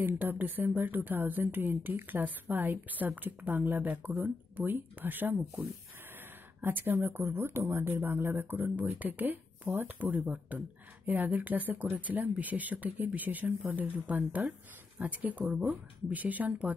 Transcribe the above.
10th of December 2020, class 5, subject Bangla ব্যাকরণ, বই ভাষা মুকুল। আজকে আমরা করব তোমাদের বাংলা ব্যাকরণ বই থেকে পদ পরিবর্তন। এর আগের ক্লাসে করেছিলাম বিশেষ্য থেকে বিশেষণ পদের রূপান্তর। আজকে করব বিশেষণ পদ।